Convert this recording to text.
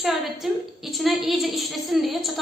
Şerbetim içine iyice işlesin diye çatal.